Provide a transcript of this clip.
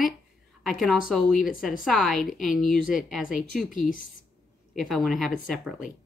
I can also leave it set aside and use it as a two-piece if I want to have it separately.